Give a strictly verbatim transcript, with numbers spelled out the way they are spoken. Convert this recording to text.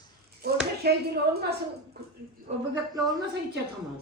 Orada şey gibi olmasın, o bebekle olmasa hiç yatamaz.